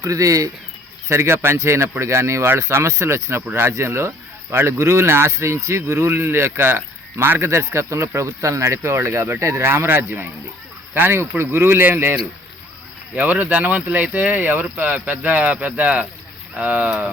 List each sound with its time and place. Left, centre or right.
0.0 s speech: right
1.0 s speech: right
13.1 s speech: right